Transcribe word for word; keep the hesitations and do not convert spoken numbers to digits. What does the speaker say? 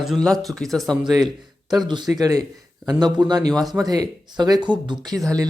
अर्जुनलाच चुकीचं समजेल. तर दुसरीकडे अन्नपूर्णा निवासमध्ये सगळे खूप दुःखी झालेले.